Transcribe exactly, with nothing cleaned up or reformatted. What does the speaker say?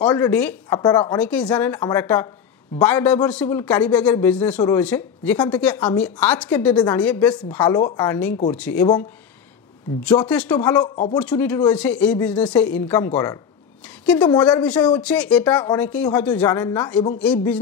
Already আপনারা অনেকেই জানেন আমার একটা বায়োডাইভার্সিবল ক্যারি ব্যাগের বিজনেসও রয়েছে, যেখান থেকে আমি আজকের ডেটে দাঁড়িয়ে বেশ ভালো আর্নিং করছি এবং যথেষ্ট ভালো অপরচুনিটি রয়েছে এই বিজনেসে ইনকাম করার। কিন্তু মজার বিষয় হচ্ছে এটা অনেকেই হয়তো জানেন না এবং এই বিজনেস।